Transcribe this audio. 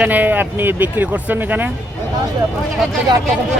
এখানে আপনি বিক্রি করছেন এখানে? 7 থেকে 8 রকম।